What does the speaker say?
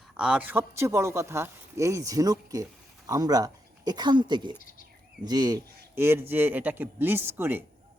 আর সবচেয়ে বড় কথা, এই ঝিনুককে আমরা এখান থেকে যে এর যে এটাকে ব্লিচ করে।